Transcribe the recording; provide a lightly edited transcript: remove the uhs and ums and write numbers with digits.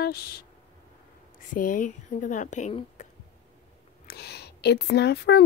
See, look at that pink. It's not for